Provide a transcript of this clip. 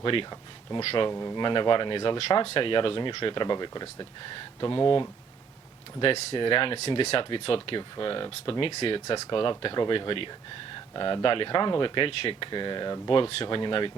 Горіха, тому що в мене варений залишався, і я розумів, що його треба використати. Тому десь реально 70% в сподміксі це складав тигровий горіх. Далі гранули, пельчик, бойл сьогодні навіть.